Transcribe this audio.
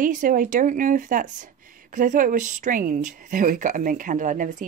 So I don't know if that's because I thought it was strange that we got a mink handle. I'd never seen.